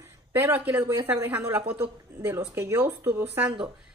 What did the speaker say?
Pero aquí les voy a estar dejando la foto de los que yo estuve usando.